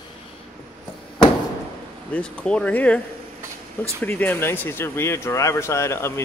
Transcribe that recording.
This quarter here looks pretty damn nice. It's your rear driver's side, I mean